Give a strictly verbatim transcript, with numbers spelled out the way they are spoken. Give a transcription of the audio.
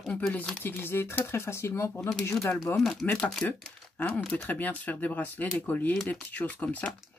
On peut les utiliser très très facilement pour nos bijoux d'album, mais pas que. Hein, on peut très bien se faire des bracelets, des colliers, des petites choses comme ça.